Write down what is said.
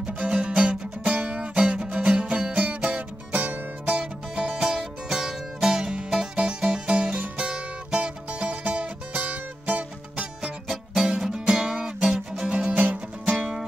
(no speech)